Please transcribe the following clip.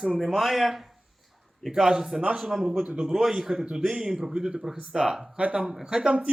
Сил немає. І кажеться, нащо нам робити добро, їхати туди і їм проповідати про Христа. Хай там ті.